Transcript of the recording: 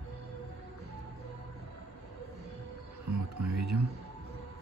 Вот мы видим.